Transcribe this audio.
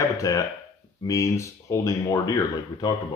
Habitat means holding more deer, like we talked about.